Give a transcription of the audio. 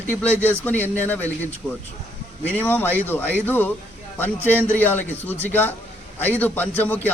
Multiply చేసుకుని ఎన్నైనా వెలిగించుకోవచ్చు. Minimum 5 పంచేంద్రియాలకి సూచిక, 5 పంచముఖి.